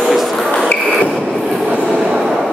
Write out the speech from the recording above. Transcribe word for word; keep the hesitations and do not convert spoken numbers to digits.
Кисти.